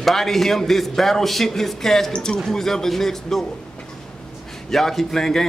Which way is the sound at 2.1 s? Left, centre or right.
Left.